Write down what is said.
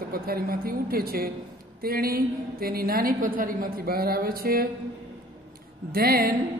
પથારીમાંથી ઉઠે છે. તેણી તેની નાની પથારીમાંથી બહાર આવે છે. ધેન.